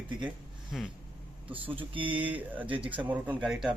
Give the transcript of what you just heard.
দিকে। তো সুজুকি যে জিক্সার মনোটন গাড়িটা।